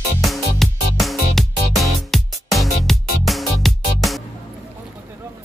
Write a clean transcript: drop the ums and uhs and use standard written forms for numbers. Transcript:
(no speech)